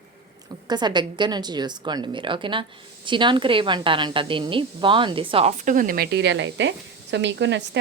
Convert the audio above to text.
ఒక్కసారి దగ్గర నుంచి చూసుకోండి మీరు, ఓకేనా? చినాన్ క్రేప్ అంటారంట దీన్ని. బాగుంది, సాఫ్ట్గా ఉంది మెటీరియల్ అయితే. సో మీకు నచ్చితే.